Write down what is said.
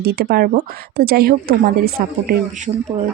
দিতে পারবো। তো যাই হোক, তোমাদের সাপোর্টের ভীষণ প্রয়োজন।